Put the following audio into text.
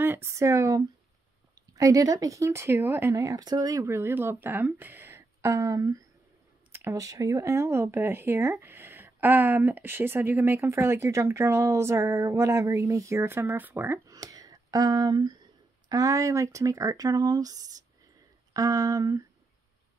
So I ended up making two, and I absolutely really love them. I will show you in a little bit here. She said you can make them for like your junk journals or whatever you make your ephemera for. I like to make art journals.